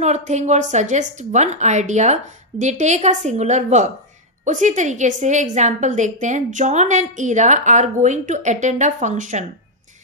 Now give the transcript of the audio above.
Or thing or suggest one idea, they take a singular verb. उसी तरीके से example देखते हैं। John and Ira are going to attend a function.